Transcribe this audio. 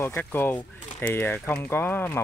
Các cô thì không có màu.